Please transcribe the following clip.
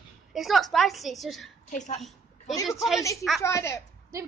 It's not spicy. It's just tastes like. Leave a It just tastes comment if you've tried it. Leave a